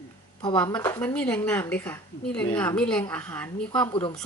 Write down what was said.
เพราะว่ามันมีแหล่งน้ำเด้ค่ะ มีแหล่งน้ำมีแหล่งอาหาร มีความอุดม